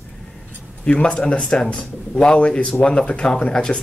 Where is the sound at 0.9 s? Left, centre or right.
Left.